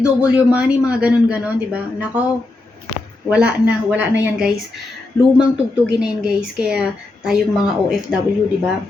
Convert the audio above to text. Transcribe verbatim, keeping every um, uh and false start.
Double your money, mga ganon-ganon, di ba? Nako, wala na, wala na yan, guys. Lumang tugtugin na yan, guys. Kaya tayong mga O F W, di ba?